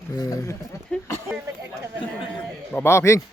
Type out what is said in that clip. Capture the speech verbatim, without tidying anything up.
เออเบาๆพิง